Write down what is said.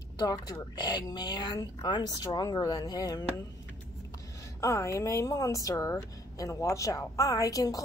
Dr. Eggman, I'm stronger than him. I am a monster, and watch out, I can.